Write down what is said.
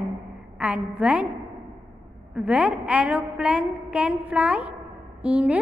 And where aeroplane can fly? In the